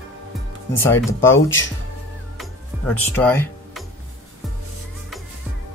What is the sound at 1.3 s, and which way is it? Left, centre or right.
Speech, left.